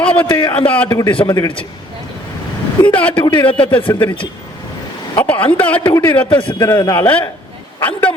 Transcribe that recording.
பாவத்தை அந்த ஆட்டுக்குட்டி சுமந்துக்கிடுச்சு. இந்த ஆட்டுக்குட்டி ரத்தத்தை சிந்திரிச்சு. அப்ப அந்த ஆட்டுக்குட்டி ரத்தம் சிந்தினதுனால அந்த